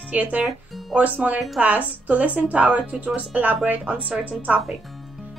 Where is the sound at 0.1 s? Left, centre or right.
Right.